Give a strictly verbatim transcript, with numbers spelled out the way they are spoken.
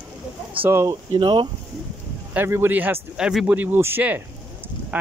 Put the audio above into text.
So, you know, everybody has to, everybody will share.